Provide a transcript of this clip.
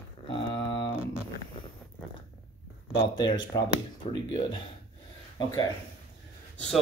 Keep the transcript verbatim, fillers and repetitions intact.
Um, about there is probably pretty good. Okay. So.